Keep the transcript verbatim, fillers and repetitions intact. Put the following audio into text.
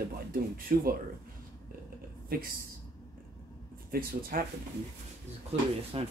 By doing tshuva or uh, fix fix what's happening. This is clearly a sign.